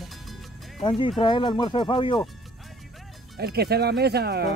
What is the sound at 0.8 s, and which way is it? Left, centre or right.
Speech, left.